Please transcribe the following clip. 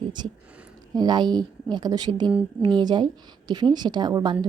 দিয়েছি। রাই একাদশীর দিন নিয়ে যায় টিফিন, সেটা ওর বান্ধবী।